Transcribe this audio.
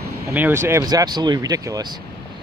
I mean, it was absolutely ridiculous.